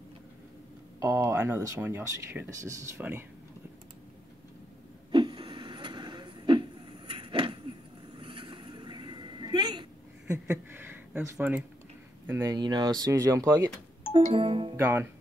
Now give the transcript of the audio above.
Oh, I know this one. Y'all should hear this. This is funny. That's funny. And then, you know, as soon as you unplug it, gone.